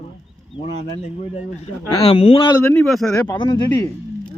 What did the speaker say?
மூணாவது தண்ணி எங்க போய் டைவர்ஸ்? மூணாலு தண்ணி பேசாரு, 15 அடி.